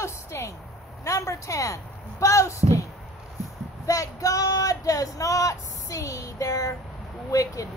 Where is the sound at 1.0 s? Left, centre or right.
Left.